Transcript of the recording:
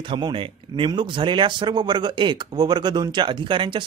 थांबवणे, नेमणूक झालेल्या सर्व वर्ग 1 व वर्ग 2च्या अधिकाऱ्यांच्या.